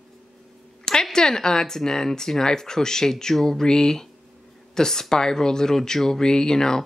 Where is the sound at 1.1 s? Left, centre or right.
Centre.